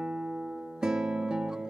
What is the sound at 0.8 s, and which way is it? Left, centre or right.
Music, centre.